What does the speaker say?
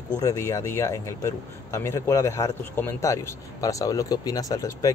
Ocurre día a día en el Perú. También recuerda dejar tus comentarios para saber lo que opinas al respecto.